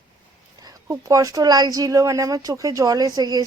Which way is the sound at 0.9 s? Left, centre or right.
Right.